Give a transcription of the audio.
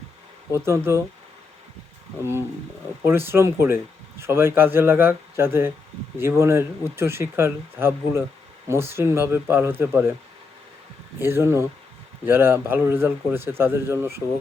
অত্যন্ত পরিশ্রম করে সবাই কাজে লাগাক, যাতে জীবনের উচ্চশিক্ষার ধাপগুলো মসৃণভাবে পার হতে পারে। এজন্য যারা ভালো রেজাল্ট করেছে তাদের জন্য শুভ।